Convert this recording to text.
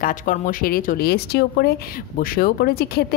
কাজকর্ম সেরে চলে এসেছি ওপরে, বসেও পড়েছি খেতে।